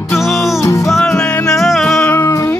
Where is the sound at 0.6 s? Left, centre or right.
Left.